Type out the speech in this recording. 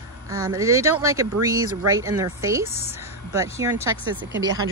They don't like a breeze right in their face, but here in Texas, it can be 100